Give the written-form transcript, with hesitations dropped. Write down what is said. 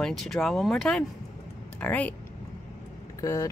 Going to draw one more time. All right. Good.